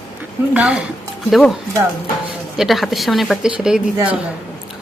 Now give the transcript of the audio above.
তুমি দাও। দেবো? দাও। যেটা হাতের সামনে পাচ্ছি সেটাই দিচ্ছি। দাও দাও।